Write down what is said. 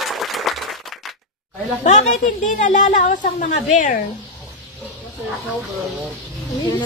Bakit hindi nalalaos ang mga bear?